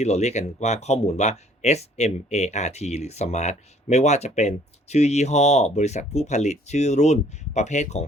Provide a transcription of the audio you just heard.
ที่เราเรียกกันว่าข้อมูลว่า SMART หรือ SMART ไม่ว่าจะเป็นชื่อยี่ห้อ บริษัทผู้ผลิต ชื่อรุ่น ประเภทของ